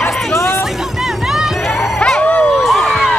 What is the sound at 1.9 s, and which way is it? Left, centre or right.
Dog, centre.